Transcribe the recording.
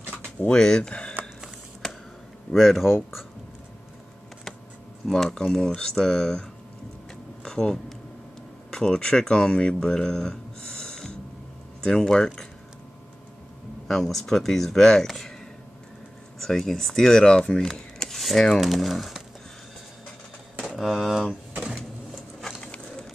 With Red Hulk. Mark almost pulled a trick on me, but didn't work. I almost put these back so you can steal it off me. Hell no.